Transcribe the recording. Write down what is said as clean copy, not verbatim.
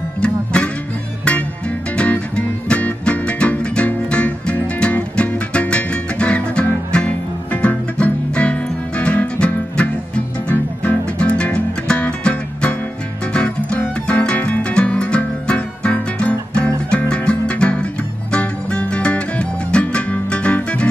(no speech)